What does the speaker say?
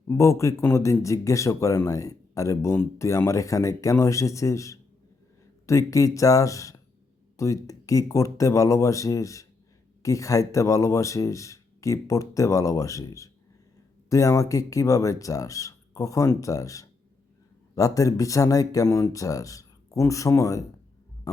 বউকে কোনোদিন জিজ্ঞেসও করে নাই, আরে বোন, তুই আমার এখানে কেন এসেছিস? তুই কি চাস? তুই কি করতে ভালোবাসিস? কি খাইতে ভালোবাসিস? কি পড়তে ভালোবাসিস? তুই আমাকে কিভাবে চাস? কখন চাস? রাতের বিছানায় কেমন চাস? কোন সময়?